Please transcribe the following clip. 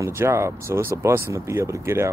The job. So it's a blessing to be able to get out.